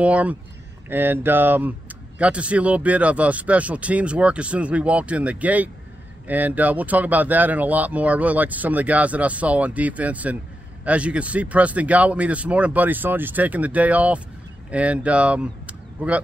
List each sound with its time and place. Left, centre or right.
0.0 s speech: centre